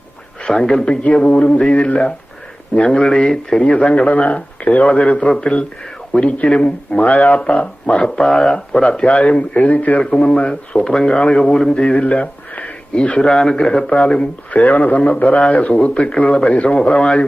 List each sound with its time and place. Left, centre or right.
0.4 s speech: centre
1.0 s a man's voice: left
8.0 s a man's voice: centre; by 10.0 s left
10.0 s a man's voice: centre
10.8 s speech: centre
11.9 s a sound: left
12.9 s speech: left
14.8 s a man's voice: left